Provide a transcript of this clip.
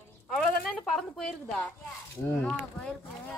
அவ்வளவுதானே? பறந்து போயிருக்குதா? போயிருக்குது.